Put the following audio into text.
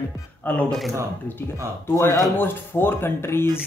A lot of other countries, ठीक है। तो ऑलमोस्ट 4 कंट्रीज।